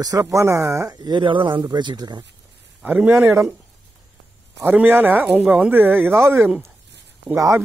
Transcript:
சிறப்பான ஏரியாவில் தான் நான் வந்து பேசிக்கிட்டு இருக்கேன். அருமையான இடம், அருமையான உங்கள் வந்து ஏதாவது உங்கள்.